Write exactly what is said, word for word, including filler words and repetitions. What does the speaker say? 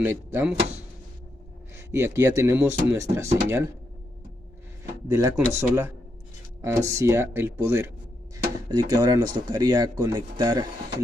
Conectamos y aquí ya tenemos nuestra señal de la consola hacia el poder. Así que ahora nos tocaría conectar.